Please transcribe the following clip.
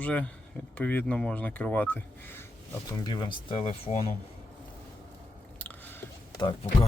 Вже відповідно можна керувати автомобілем з телефону. Так, покажу.